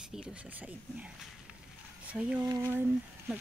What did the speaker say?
Dito sa side niya. So, yun.